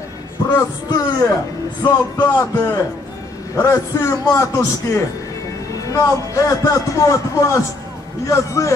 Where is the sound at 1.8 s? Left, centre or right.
Left.